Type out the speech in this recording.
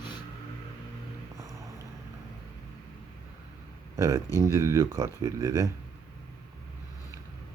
Evet, indiriliyor kart verileri.